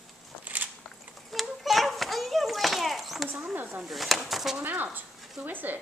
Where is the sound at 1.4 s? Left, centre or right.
Centre.